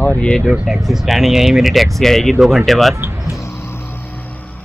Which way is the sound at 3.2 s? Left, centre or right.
Left.